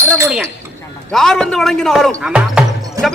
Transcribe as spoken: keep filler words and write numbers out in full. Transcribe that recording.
யார் வந்து வணங்கினாலும். ஆமா.